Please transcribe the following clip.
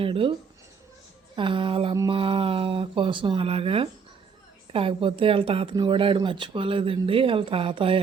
వాళ్ళ అమ్మ కోసం అలాగా. కాకపోతే వాళ్ళ తాతను కూడా ఆడు మర్చిపోలేదండి. వాళ్ళ తాత.